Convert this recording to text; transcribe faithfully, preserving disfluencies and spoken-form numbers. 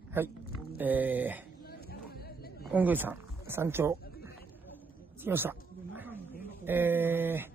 はい、えー、本宮山山頂着きました。えー。